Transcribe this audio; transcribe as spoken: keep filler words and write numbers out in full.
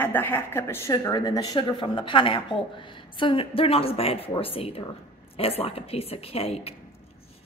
Add the half cup of sugar and then the sugar from the pineapple. So they're not as bad for us either as like a piece of cake.